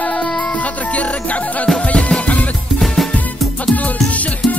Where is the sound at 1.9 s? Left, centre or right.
Left.